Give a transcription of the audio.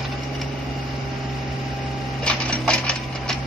(no speech)